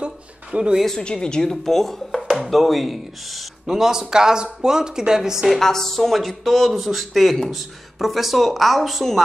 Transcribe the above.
Tudo isso dividido por 2. No nosso caso, quanto que deve ser a soma de todos os termos? Professor, ao somar